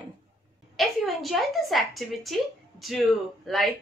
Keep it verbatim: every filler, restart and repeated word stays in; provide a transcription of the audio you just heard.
If you enjoyed this activity, do like.